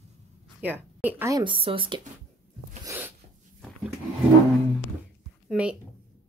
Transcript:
Yeah. I am so scared. Mate.